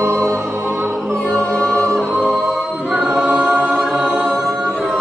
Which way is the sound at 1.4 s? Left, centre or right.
Centre.